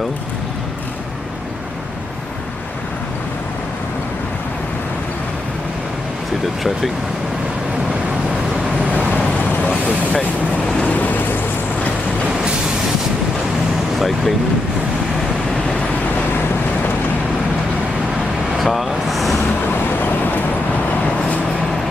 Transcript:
See the traffic. Buses packed. Cycling. Cars.